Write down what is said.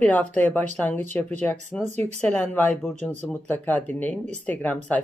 Bir haftaya başlangıç yapacaksınız. Yükselen Vay burcunuzu mutlaka dinleyin. Instagram sayfamı.